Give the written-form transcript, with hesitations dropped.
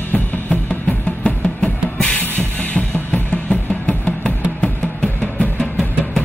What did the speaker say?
(no speech)